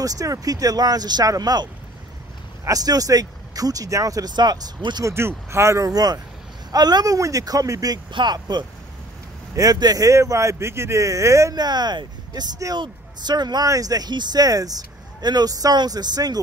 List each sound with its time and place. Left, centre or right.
0.0 s speech: right
2.6 s speech: right
5.0 s speech: right
5.9 s speech: right
7.2 s speech: right
7.9 s speech: right
9.6 s speech: right
11.5 s speech: right
13.7 s speech: right